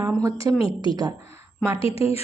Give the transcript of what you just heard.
নাম হচ্ছে মৃত্তিকা। মাটিতে।